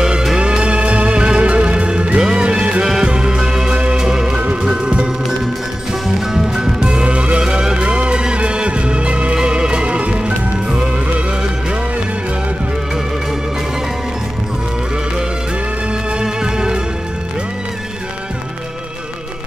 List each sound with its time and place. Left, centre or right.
0.0 s music: centre
16.2 s music: centre